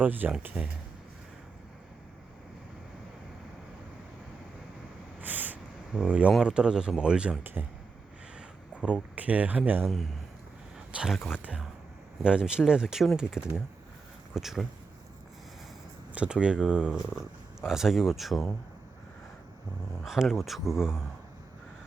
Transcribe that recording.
떨어지지 않게 영하로 떨어져서 뭐 얼지 않게 그렇게 하면 잘할 것 같아요. 내가 지금 실내에서 키우는 게 있거든요. 고추를. 저쪽에 그 아사기 고추, 하늘고추 그거.